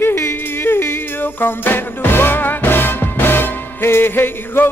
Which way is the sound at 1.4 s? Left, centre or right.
Left.